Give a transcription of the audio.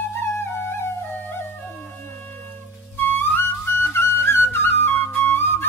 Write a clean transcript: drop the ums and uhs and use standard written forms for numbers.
(no speech)